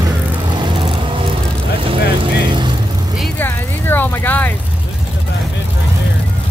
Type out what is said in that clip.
That's a bad bitch. These are all my guys. This is a bad bitch right there.